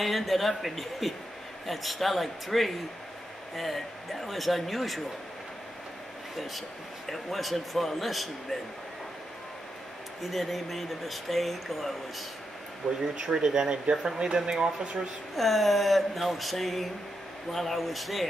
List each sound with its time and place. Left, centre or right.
0.0 s speech: centre
6.3 s speech: centre
10.2 s speech: centre
12.8 s speech: left
13.2 s speech: centre
15.3 s speech: centre